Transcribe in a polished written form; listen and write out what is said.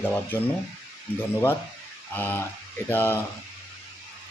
দেওয়ার জন্য ধন্যবাদ। এটা।